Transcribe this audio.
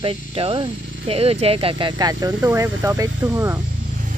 Bây trở chế ư chế cả cả cả trốn tu hay bữa to bé tu.